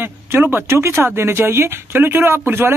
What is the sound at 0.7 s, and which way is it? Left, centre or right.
Speech, right.